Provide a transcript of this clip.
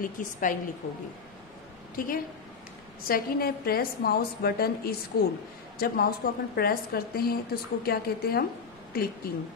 की स्पेलिंग लिखोगे, ठीक है। सेकंड है press mouse button is called. जब माउस को अपन प्रेस करते हैं तो उसको क्या कहते हैं हम? क्लिकिंग।